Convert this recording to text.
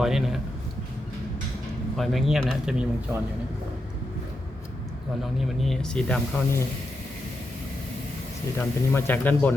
อยนี่นะฮะ คอยแมงเงียบนะจะมีวงจรอยู่นะ ตอนน้องนี่มันนี่สีดำเข้านี่ สีดำตัวนี้มาจากด้านบน